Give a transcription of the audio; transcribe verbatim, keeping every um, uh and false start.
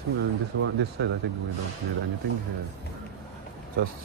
And this one, this side, I think we don't need anything here. Just.